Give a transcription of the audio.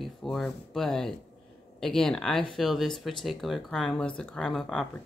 Before, but again, I feel this particular crime was a crime of opportunity.